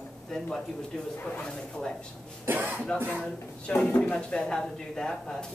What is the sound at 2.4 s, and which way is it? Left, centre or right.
Speech, right.